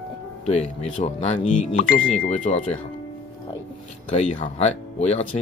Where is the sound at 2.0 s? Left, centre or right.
Centre.